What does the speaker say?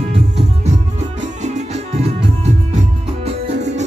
(no speech)